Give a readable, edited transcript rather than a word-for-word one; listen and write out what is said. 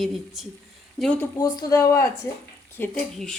দিচ্ছি। যেহেতু পোস্ত দেওয়া আছে, খেতে ভীষণ।